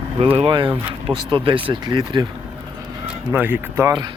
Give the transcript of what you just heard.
Виливаємо по 110 літрів на гектар.